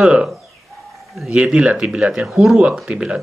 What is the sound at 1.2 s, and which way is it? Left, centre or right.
Speech, centre.